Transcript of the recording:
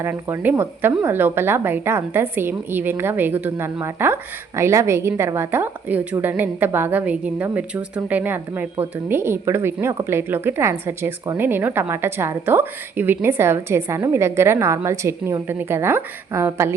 అనుకోండి, మొత్తం లోపల బయట అంతా సేమ్ ఈవెన్గా వేగుతుందన్నమాట. ఇలా వేగిన తర్వాత చూడండి ఎంత బాగా వేగిందో, మీరు చూస్తుంటేనే అర్థమైపోతుంది. ఇప్పుడు వీటిని ఒక ప్లేట్లోకి ట్రాన్స్ఫర్ చేసుకోండి. నేను టమాటా చారుతో వీటిని సర్వ్ చేశాను. మీ దగ్గర నార్మల్ చట్నీ ఉంటుంది కదా, పల్లి.